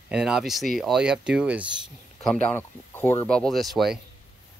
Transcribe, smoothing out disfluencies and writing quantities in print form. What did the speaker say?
And then obviously all you have to do is come down a quarter bubble this way.